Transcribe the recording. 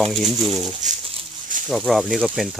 องหินอยู่ รอบๆนี้ก็เป็น